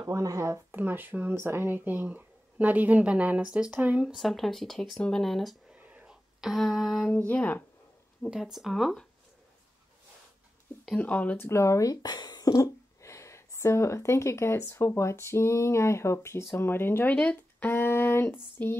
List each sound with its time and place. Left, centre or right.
0.0 s speech: right
0.7 s speech: right
4.0 s speech: centre
5.7 s whispering: centre
6.0 s speech: centre
7.1 s a sound: centre
8.3 s speech: centre
11.0 s a sound: centre
11.4 s speech: left
16.5 s a sound: left